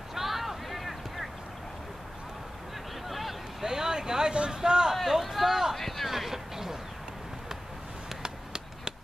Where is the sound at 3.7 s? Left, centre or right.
Centre.